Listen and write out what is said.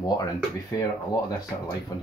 Water, and to be fair, a lot of this sort of life on